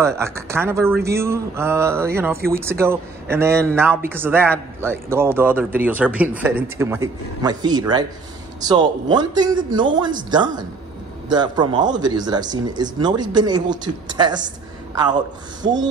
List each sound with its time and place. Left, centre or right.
0.0 s speech: centre